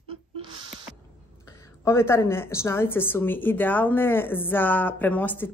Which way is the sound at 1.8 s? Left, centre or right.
Centre.